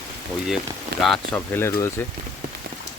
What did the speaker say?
ওই যে গাছ সব হেলে রয়েছে।